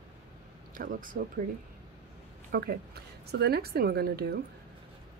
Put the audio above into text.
That looks so pretty. Okay, so the next thing we're going to do